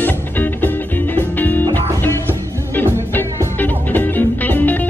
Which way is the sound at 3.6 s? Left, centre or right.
Left.